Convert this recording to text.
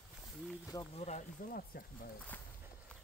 I dobra izolacja chyba jest.